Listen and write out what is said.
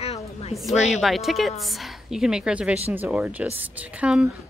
This is where you buy tickets. You can make reservations or just come.